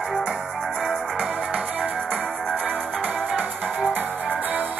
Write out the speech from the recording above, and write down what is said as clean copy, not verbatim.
(no speech)